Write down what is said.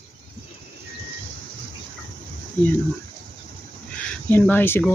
Ayan o. Yan bahay siguro.